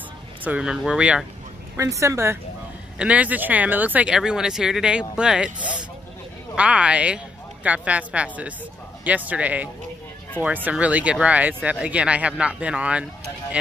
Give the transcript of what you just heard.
So we remember where we are. We're in Simba. And there's the tram. It looks like everyone is here today, but I got fast passes yesterday for some really good rides that, again, I have not been on.